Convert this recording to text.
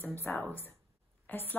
themselves. A